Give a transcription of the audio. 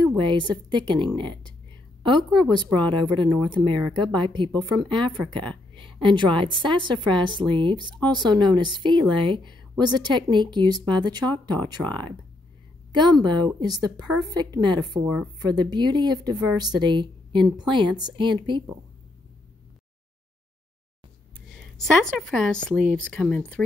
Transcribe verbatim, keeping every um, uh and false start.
Ways of thickening it. Okra was brought over to North America by people from Africa, and dried sassafras leaves, also known as filé, was a technique used by the Choctaw tribe. Gumbo is the perfect metaphor for the beauty of diversity in plants and people. Sassafras leaves come in three